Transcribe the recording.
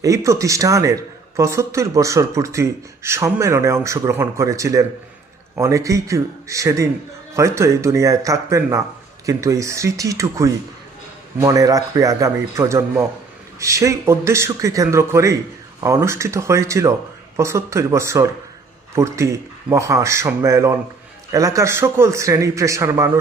এই প্রতিষ্ঠানের ৭৫ বছর পূর্তি সম্মেলনে অংশগ্রহণ করেছিলেন। অনেকেই কি সেদিন হয়তো এই দুনিয়ায় থাকবেন না, কিন্তু এই স্মৃতিটুকুই মনে রাখবে আগামী প্রজন্ম। সেই উদ্দেশ্যকে কেন্দ্র করেই অনুষ্ঠিত হয়েছিল ৭৫ বছর পূর্তি মহাসম্মেলন। এলাকার সকল শ্রেণী পেশার মানুষ।